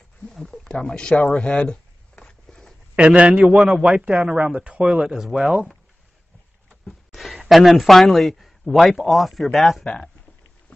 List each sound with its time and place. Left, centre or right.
0.3 s speech: centre
0.7 s a sound: centre
3.0 s speech: right
3.5 s speech: centre
6.7 s a sound: centre
7.3 s a man's voice: centre